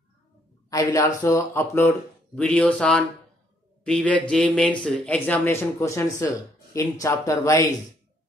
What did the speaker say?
I will also upload videos on previous JEE Mains examination questions in chapter wise.